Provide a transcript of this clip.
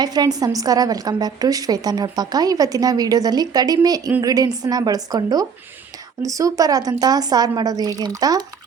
Hi friends, ನಮಸ್ಕಾರ. Welcome back to Shweta Nalapaka. ಇವತ್ತಿನ ವಿಡಿಯೋದಲ್ಲಿ ಕಡಿಮೆ ಇಂಗ್ರೀಡಿಯೆಂಟ್ಸನ್ನ ಬಳಸ್ಕೊಂಡು ಒಂದು ಸೂಪರ್ ಆದಂಥ ಸಾರು ಮಾಡೋದು ಹೇಗೆ ಅಂತ.